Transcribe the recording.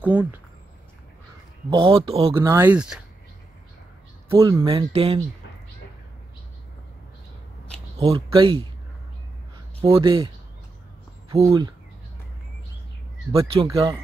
बहुत organised, full maintain और कई पौधे, फूल, बच्चों का।